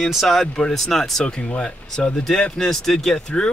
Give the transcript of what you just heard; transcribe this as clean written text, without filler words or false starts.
Inside, but it's not soaking wet. So the dampness did get through.